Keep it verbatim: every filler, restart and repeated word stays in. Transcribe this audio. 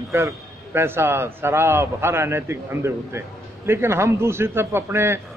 कर पैसा, शराब, हर अनैतिक धंधे होते हैं। लेकिन हम दूसरी तरफ अपने।